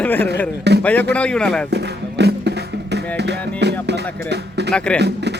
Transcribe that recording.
बरं बरं भैया, कोणाला घेऊन आला आज? मॅगी आणि आपला नकऱ्या. नकऱ्या.